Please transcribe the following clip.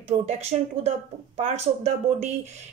Protection to the parts of the body.